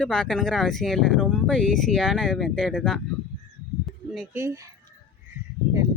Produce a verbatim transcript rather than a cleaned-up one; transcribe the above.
பார்க்கணுங்கிற அவசியம் இல்லை. ரொம்ப ஈஸியான மெத்தேடு தான். இன்றைக்கி.